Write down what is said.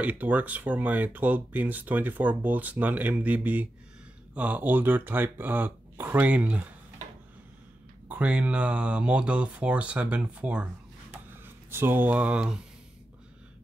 It works for my 12 pins, 24 volts, non-MDB, older type crane model 474. So.